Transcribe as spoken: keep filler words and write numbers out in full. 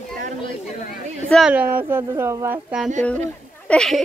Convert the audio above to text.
Solo nosotros somos bastante.